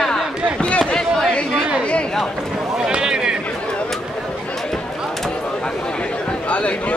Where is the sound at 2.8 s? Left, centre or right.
Centre.